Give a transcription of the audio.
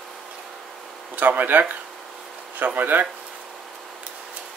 We'll top my deck, shuffle my deck.